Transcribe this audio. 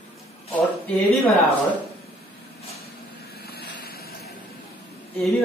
और AB बराबर